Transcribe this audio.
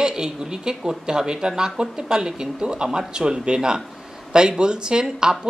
এইগুলিকে করতে হবে, এটা না করতে পারলে কিন্তু আমার চলবে না। তাই বলছেন।